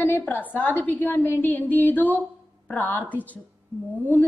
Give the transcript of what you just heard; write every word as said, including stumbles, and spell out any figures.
പ്രസാദിപ്പിക്കുവാൻ വേണ്ടി എന്ത് ചെയ്തു? പ്രാർത്ഥിച്ചു. മൂന്ന്.